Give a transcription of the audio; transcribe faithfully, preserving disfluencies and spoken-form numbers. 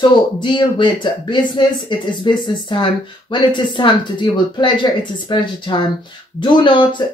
To deal with business, it is business time. When it is time to deal with pleasure, it is pleasure time. Do not.